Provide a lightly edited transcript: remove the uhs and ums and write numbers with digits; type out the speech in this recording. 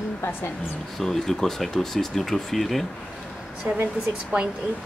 So it's leukocytosis neutrophil dia 76.8.